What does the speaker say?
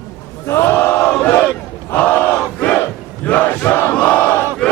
Sağlık hakkı, yaşam hakkı.